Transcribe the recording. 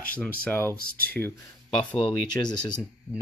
Themselves to buffalo leeches. This is